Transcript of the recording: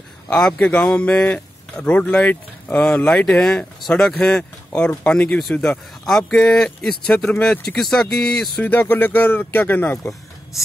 आपके गांव में रोड लाइट है, सड़क है और पानी की भी सुविधा। आपके इस क्षेत्र में चिकित्सा की सुविधा को लेकर क्या कहना आपका?